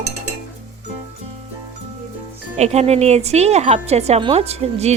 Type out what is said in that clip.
এখানে নিয়েছি হাফ চা চামচ জিরে।